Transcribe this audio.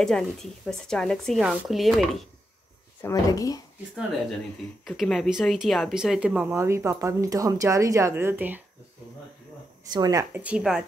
जानी थी, बस अचानक से ही आँख खुली है मेरी, समझ लगी? किस तरह रह जानी थी? क्योंकि मैं भी सोई थी, आप भी सोए थे, मामा भी, पापा भी, नहीं तो हम चारों ही जाग रहे होते हैं। सोना अच्छी बात।